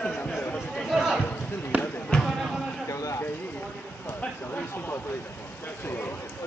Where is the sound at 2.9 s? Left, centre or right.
Left.